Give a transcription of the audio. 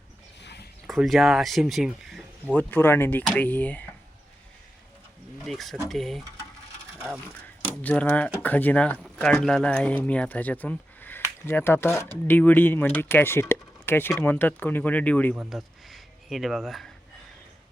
खुल जा SIM SIM, बहुत पुरानी दिख रही है, देख सकते हैं आप. जुना खजिना काढलेला आहे मी आता ह्याच्यातून, ज्यात आता DVD म्हणजे कॅसेट, कॅसेट म्हणतात, कोणी कोणी DVD म्हणतात. हे बघा.